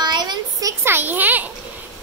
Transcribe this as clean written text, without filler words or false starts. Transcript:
5 and 6 आई हैं।